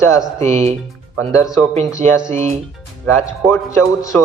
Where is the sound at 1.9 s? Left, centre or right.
Centre.